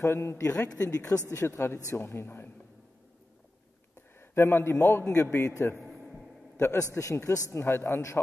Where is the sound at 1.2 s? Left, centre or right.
Left.